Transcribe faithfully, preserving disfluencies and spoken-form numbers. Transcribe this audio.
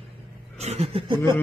오늘은.